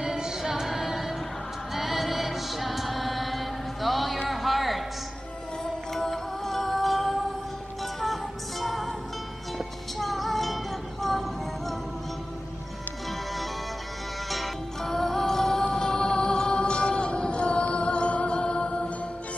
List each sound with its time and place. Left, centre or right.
0.0 s female singing: centre
0.4 s music: centre
4.3 s a sound: centre
5.9 s music: centre
9.9 s music: centre
14.8 s music: centre; by 18.9 s left